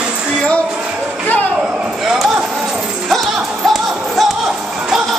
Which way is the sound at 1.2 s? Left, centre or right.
Left.